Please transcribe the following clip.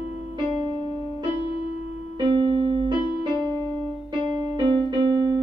(no speech)